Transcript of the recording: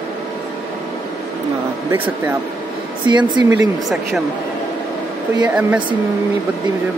देख सकते हैं आप CNC milling section. तो ये MSc बद्दी मुझे।